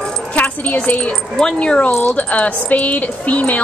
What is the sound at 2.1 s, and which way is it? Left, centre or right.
A woman's voice, left.